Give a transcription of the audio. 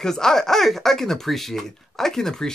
Because I can appreciate.